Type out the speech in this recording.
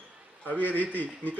ಅವೇ ರೀತಿ.